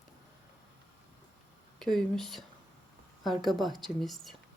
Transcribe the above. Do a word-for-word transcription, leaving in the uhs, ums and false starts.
Köyümüz, arka bahçemiz.